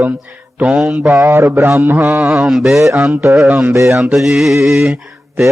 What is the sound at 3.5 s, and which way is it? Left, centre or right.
Mantra, right.